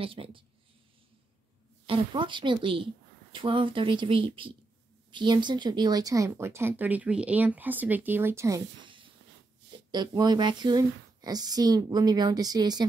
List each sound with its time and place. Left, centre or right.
0.0 s a woman's voice: right
1.9 s a woman's voice: centre